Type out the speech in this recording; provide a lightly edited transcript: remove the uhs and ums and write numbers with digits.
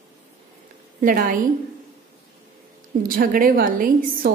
लड़ाई झगड़े वाले।